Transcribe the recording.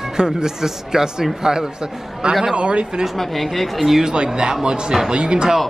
This disgusting pile of stuff. I had already finished my pancakes and used like that much syrup. Like you can tell.